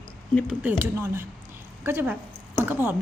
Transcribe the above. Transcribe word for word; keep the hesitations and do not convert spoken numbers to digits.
นี่เพิ่งตื่นชุดนอนหน่อย ก็จะแบบมันก็ผอม